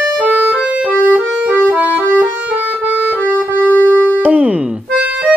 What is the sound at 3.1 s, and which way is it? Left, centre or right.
Music, left.